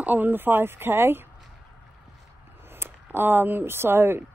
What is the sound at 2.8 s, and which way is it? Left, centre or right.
Speech, right.